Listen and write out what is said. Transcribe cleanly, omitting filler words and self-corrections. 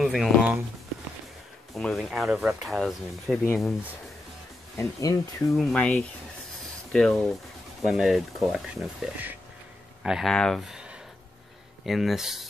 Moving along, we're moving out of reptiles and amphibians and into my still limited collection of fish. I have in this